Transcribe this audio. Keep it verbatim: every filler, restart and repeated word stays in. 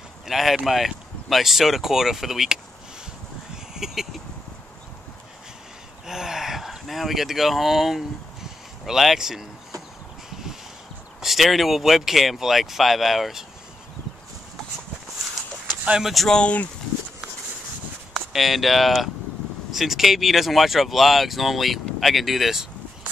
And I had my, my soda quota for the week. Now we get to go home, relax, and stare into a webcam for like five hours. I'm a drone. And uh, since K B doesn't watch our vlogs, normally I can do this.